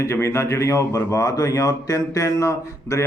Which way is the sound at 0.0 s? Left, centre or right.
Left.